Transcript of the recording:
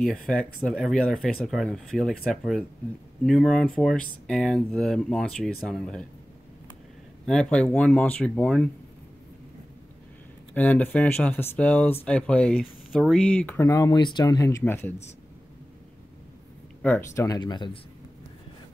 Effects of every other face-up card in the field except for Numeron Force and the monster you summon with it. Then I play one Monster Reborn. And then to finish off the spells, I play 3 Chronomaly Stonehenge Methods. Or Stonehenge Methods.